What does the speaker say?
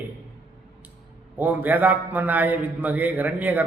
ஓம் வேதாத்மனாய வித்மகே.